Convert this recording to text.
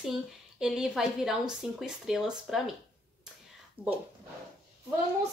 Sim, ele vai virar uns 5 estrelas pra mim. Bom, vamos.